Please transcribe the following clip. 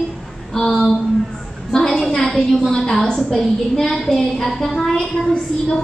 Mahalin natin yung mga tao sa paligid natin at na kahit na kung sino.